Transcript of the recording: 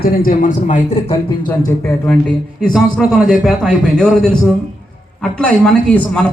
ఆచరించే మనసును మా ఇద్దరికి కల్పించు అని చెప్పేటువంటి ఈ సంస్కృతంలో చెప్పేతం అయిపోయింది. ఎవరికి తెలుసు? అట్లా మనకి మన.